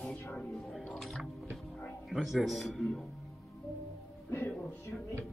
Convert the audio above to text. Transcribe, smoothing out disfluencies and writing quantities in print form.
What's this?